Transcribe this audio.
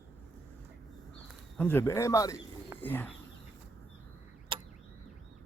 현재 4마리.